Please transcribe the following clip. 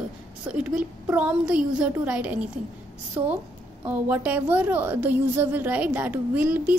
So it will prompt the user to write anything. So whatever the user will write, that will be